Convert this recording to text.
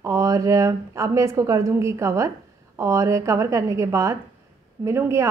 और अब मैं इसको कर दूँगी कवर, और कवर करने के बाद मिलूँगी।